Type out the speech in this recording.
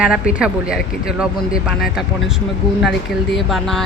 ন্যাড়া পিঠা বলি আর কি, যে লবণ দিয়ে বানায়, তারপর অনেক সময় গুড় নারিকেল দিয়ে বানায়।